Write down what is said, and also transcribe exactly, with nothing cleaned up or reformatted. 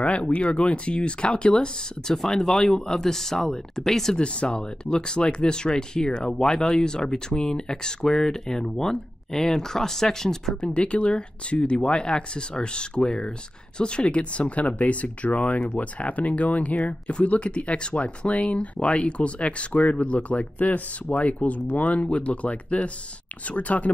All right, we are going to use calculus to find the volume of this solid. The base of this solid looks like this right here. Uh, y values are between x squared and one, and cross sections perpendicular to the y-axis are squares. So let's try to get some kind of basic drawing of what's happening going here. If we look at the X Y plane, y equals x squared would look like this, y equals one would look like this. So we're talking